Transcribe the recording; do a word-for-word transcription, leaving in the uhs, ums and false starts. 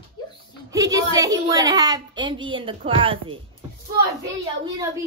He just said he want to have envy in the closet. For a video, we don't be.